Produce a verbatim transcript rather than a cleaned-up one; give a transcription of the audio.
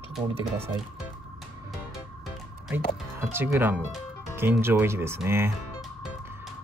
ちょっと降りてください。はい、はちグラム、現状維持ですね。